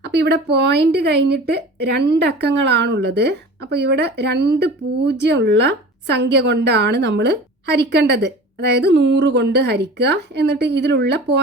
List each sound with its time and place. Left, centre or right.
0.0 s speech: right